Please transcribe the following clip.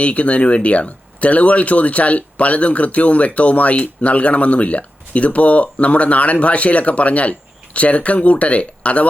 ഉന്നയിക്കുന്നതിന് വേണ്ടിയാണ്. തെളിവുകൾ ചോദിച്ചാൽ പലതും കൃത്യവും വ്യക്തവുമായി നൽകണമെന്നുമില്ല. ഇതിപ്പോൾ നമ്മുടെ നാടൻ ഭാഷയിലൊക്കെ പറഞ്ഞാൽ ചെറുക്കം കൂട്ടരെ അഥവാ